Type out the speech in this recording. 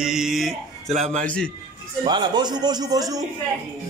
C'est la magie. Voilà, bonjour, bonjour, bonjour.